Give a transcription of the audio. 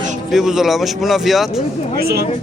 Bir buzulamış. Buna fiyat? 110.